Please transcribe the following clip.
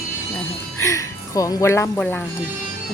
นะคะของโบราณโบราณ